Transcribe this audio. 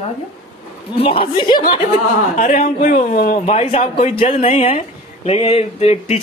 मौसी। अरे हम कोई भाई साहब कोई जज नहीं है, लेकिन एक टीचर।